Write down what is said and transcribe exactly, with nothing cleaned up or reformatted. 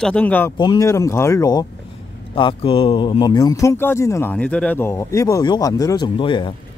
짜든가 봄, 여름, 가을로 딱 그 뭐 명품까지는 아니더라도 입어 욕 안 들을 정도의.